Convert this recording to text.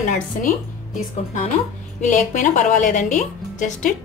నట్స్ని తీసుకుంటున్నాను. ఇవి లేకపోయినా పర్వాలేదండి, జస్ట్.